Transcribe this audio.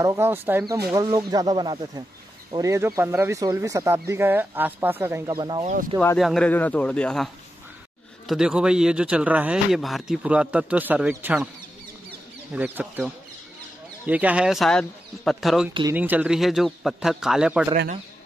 का उस टाइम पे मुगल लोग ज़्यादा बनाते थे, और ये जो 15वीं 16वीं शताब्दी का है आसपास का कहीं का बना हुआ है, उसके बाद ये अंग्रेजों ने तोड़ दिया था। तो देखो भाई ये जो चल रहा है ये भारतीय पुरातत्व सर्वेक्षण, ये देख सकते हो। ये क्या है, शायद पत्थरों की क्लीनिंग चल रही है, जो पत्थर काले पड़ रहे हैं ना।